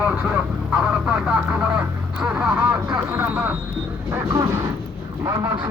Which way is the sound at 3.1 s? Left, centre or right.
Right.